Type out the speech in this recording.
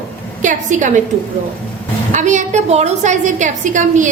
ক্যাপসিকামের টুকরো। আমি একটা বড় সাইজের ক্যাপসিকাম নিয়ে।